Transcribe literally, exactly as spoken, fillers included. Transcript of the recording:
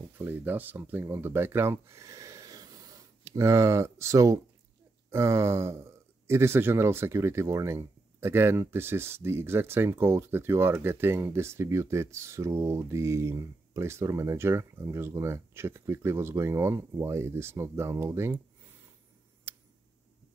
Hopefully it does something on the background. Uh, so uh, it is a general security warning. Again, this is the exact same code that you are getting distributed through the Play Store Manager. I'm just gonna check quickly what's going on, why it is not downloading.